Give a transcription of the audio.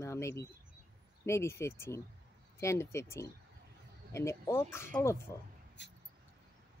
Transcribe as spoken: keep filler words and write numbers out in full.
Well, maybe, maybe fifteen, ten to fifteen. And they're all colorful.